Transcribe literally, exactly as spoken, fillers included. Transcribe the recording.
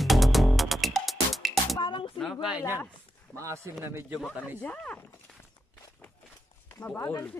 Parang Nakakain yan. Maasim na medyo matamis. Mabagal. Buol.